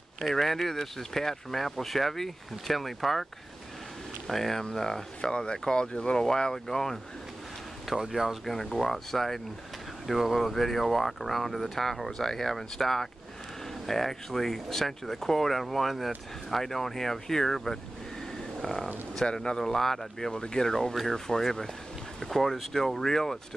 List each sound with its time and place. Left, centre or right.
0.2 s speech: centre
4.3 s speech: centre
5.2 s speech: left
6.1 s speech: centre
7.9 s speech: centre
8.5 s speech: centre
12.1 s speech: centre
19.3 s speech: centre
20.2 s speech: left